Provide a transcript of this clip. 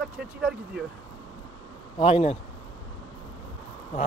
Keçiler gidiyor. Aynen.